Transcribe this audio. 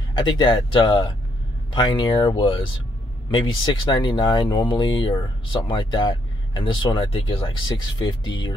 I think that Pioneer was maybe $6.99 normally or something like that, and this one I think is like $6.50 or